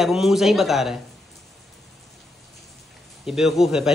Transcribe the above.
वो मुंह से ही बता रहा है। ये बेवकूफ है।